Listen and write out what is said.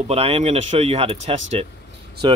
But I am going to show you how to test it. So